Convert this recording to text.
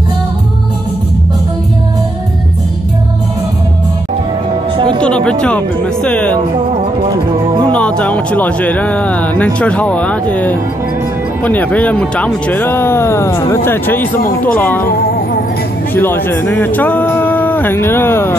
Tôi nó bây giờ bị mà xem lúc nào chẳng chỉ là gì đó nên chơi thâu à thì con nhà bây giờ một tráng một chế đó nó chạy chế ít mong多了，chỉ là gì nên chơi hành nữa.